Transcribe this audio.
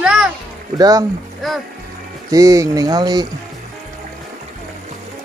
Udang. Cing ningali.